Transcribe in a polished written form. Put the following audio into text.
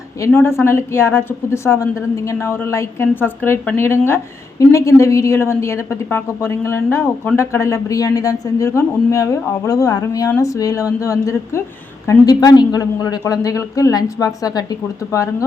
என்னோட சேனலுக்கு யாராச்சும் புதுசாக வந்திருந்தீங்கன்னா ஒரு like and subscribe பண்ணிவிடுங்க. இன்றைக்கி இந்த வீடியோவில் வந்து எதை பற்றி பார்க்க போகிறீங்களா, கொண்டக்கடலை பிரியாணி தான் செஞ்சுருக்கோம். உண்மையாகவே அவ்வளவு அருமையான சுவையில் வந்து வந்திருக்கு. கண்டிப்பாக நீங்களும் உங்களுடைய குழந்தைகளுக்கு லஞ்ச் பாக்ஸாக கட்டி கொடுத்து பாருங்கள்.